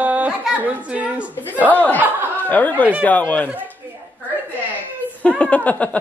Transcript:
I got one too. Oh, everybody's got one. Perfect.